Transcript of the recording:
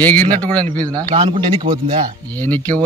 ఎగిరినట్టు కూడా అనిపిస్తుందా? ఇట్లా అనుకుంటే ఎనికి పోతుందా? ఎనికి.